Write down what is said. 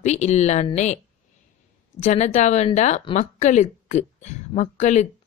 ඉල්ලන්නේ. ජනතාවண்டா மக்களுக்கு.